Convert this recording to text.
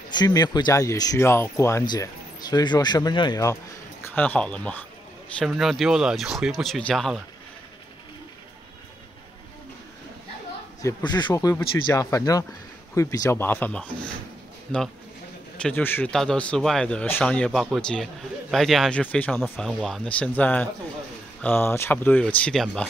居民回家也需要过安检，所以说身份证也要看好了嘛，身份证丢了就回不去家了。也不是说回不去家，反正会比较麻烦嘛。那这就是大昭寺外的商业八廓街，白天还是非常的繁华。那现在，差不多有7点吧。